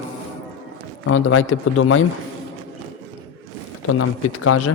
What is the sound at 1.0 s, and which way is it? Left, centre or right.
Speech, left.